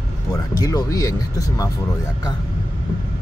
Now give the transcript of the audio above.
Por aquí lo vi en este semáforo de acá.